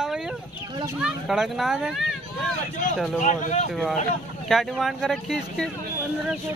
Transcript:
भैया कड़कनाथ है। चलो बहुत अच्छी बात है। क्या डिमांड कर रखी है इसकी? 1500।